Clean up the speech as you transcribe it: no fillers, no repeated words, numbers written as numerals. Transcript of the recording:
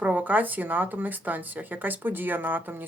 Провокації на атомних станціях, якась подія на атомній.